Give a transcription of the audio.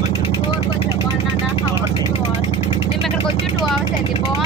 4కి వచ్చాం, 1.5 hours, 2 hours. మేము ఇక్కడికి వచ్చి 2 అవర్స్ అయింది. బాగుంది.